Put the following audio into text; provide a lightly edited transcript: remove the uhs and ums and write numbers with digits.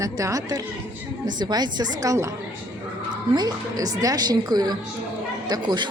На театр, називається «Скала». Ми з Дашенькою також.